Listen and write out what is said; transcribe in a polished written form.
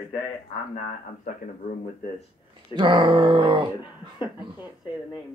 Day. I'm not. I'm stuck in a room with this 6-year-old kid. I can't say the name.